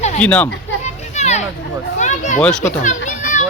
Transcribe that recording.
কি নাম? মনোজ ঘোষ। বয়স কত হবে?